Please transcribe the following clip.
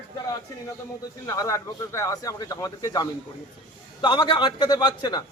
যারা আছেন, এনাদের মধ্যে ছিলেন, আরো অ্যাডভোকেটরা আসে আমাদেরকে জামিন করিয়েছে। তো আমাকে আটকাতে পারছে না।